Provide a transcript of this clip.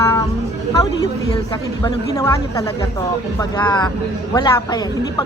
How do you feel? Kasi di ba nung ginawa niyo talaga to, kumbaga wala pa yan, hindi pa.